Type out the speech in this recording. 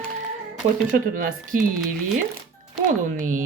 Потім що тут у нас? Ківі, полуниця.